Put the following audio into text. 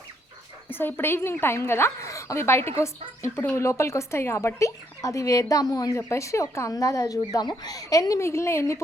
So ఇప్పుడు evening time కదా, అవి బయటికి ఇప్పుడు లోపలికి వస్తాయి కాబట్టి అది వేద్దాము అని చెప్పేసి ఒక అందాజ చూద్దాము ఎన్ని మిగిలిన ఎన్ని.